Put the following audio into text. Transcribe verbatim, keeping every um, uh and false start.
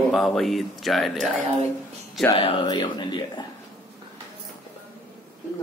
बाबा ये चाय ले आया, चाय आ गई अपने लिए।